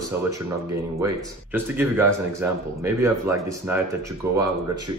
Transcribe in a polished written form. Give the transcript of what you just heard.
Yourself that you're not gaining weight. Just to give you guys an example, maybe you have like this night that you go out or that you